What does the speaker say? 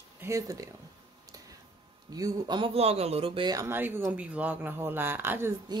Here's the deal. I'm gonna vlog a little bit. I'm not even gonna be vlogging a whole lot. I just, you